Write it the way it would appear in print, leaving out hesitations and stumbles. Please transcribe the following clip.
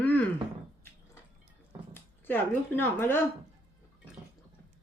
แซ่บอยู่พี่น้องมาเด้อ